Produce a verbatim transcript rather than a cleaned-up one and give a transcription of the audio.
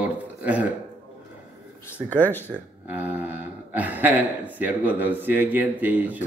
Sticai, știi? Sergo, da si agente.